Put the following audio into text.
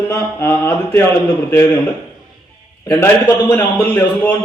ആദ്യത്തെ ആളെന്ന പ്രത്യേകതയുണ്ട്. 2019 നവംബറിൽ ദേവസ്വം ബോർഡ്.